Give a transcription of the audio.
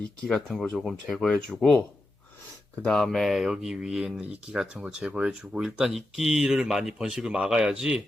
이끼 같은 거 조금 제거해주고, 그 다음에 여기 위에 있는 이끼 같은 거 제거해주고, 일단 이끼를 많이 번식을 막아야지.